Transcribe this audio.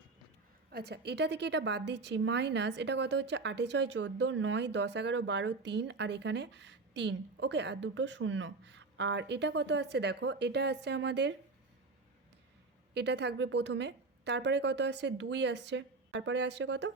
আচ্ছা, এটা থেকে এটা বাদ দিচ্ছি, মাইনাস এটা কত হচ্ছে? আটে ছয় 14, 9, 10, 11, 12, 3, আর এখানে 3, ওকে, আর দুটো শূন্য। আর এটা কত আসছে দেখো, এটা আসছে আমাদের, এটা থাকবে প্রথমে, তারপরে কত আসছে? 2 আসছে, তারপরে আসছে কত?